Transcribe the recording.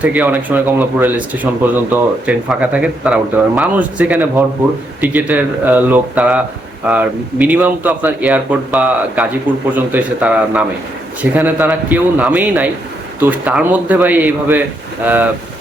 থেকে অনেক সময় কমলাপুর রেল স্টেশন পর্যন্ত ট্রেন ফাঁকা থাকে, তারা উঠতে পারে। মানুষ যেখানে ভরপুর, টিকিটের লোক তারা, আর মিনিমাম তো আপনার এয়ারপোর্ট বা গাজীপুর পর্যন্ত এসে তারা নামে, সেখানে তারা কেউ নামেই নাই। তো তার মধ্যে ভাই এইভাবে।